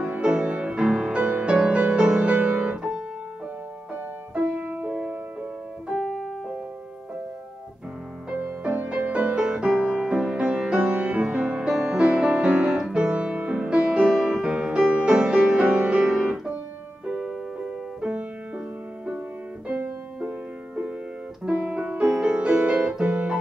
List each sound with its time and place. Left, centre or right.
0.0 s music: right
3.9 s music: right
5.9 s keyboard: centre
8.3 s music: right
9.3 s music: centre
17.0 s music: right
20.2 s music: right